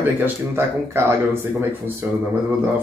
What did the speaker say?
Bem que acho que não tá com carga, eu não sei como é que funciona não, mas eu vou dar uma